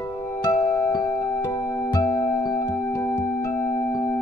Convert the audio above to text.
(no speech)